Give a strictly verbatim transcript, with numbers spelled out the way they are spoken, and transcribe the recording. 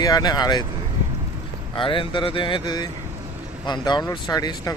అని యాడ్ అవుతుంది. యాడ్ అయిన తర్వాత ఏమవుతుంది? మనం డౌన్లోడ్ స్టార్ట్ చేసిన.